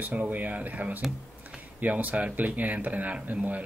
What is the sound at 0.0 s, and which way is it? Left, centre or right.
Speech, right.